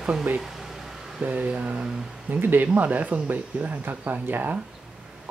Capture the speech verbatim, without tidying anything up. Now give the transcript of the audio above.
Phân biệt về uh, những cái điểm mà để phân biệt giữa hàng thật và hàng giả.